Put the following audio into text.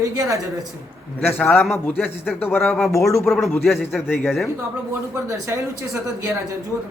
એ ગેરહાજર જ છે. એટલે શાળામાં ભૂતિયા શિક્ષક તો બરાબર, પણ બોર્ડ ઉપર પણ ભૂતિયા શિક્ષક થઈ ગયા છે એમ? એ તો આપણે બોર્ડ ઉપર દર્શાવેલું જ છે, સતત ગેરહાજર. જુઓ.